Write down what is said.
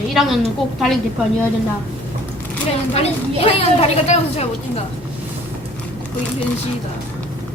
1학년은 꼭 달리기 대표 아니어야 된다. 1학년 다리가 짧아서 잘 못 뛴다. 거의 현실이다.